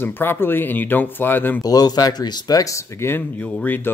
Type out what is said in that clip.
them properly and you don't fly them below factory specs. Again, you'll read the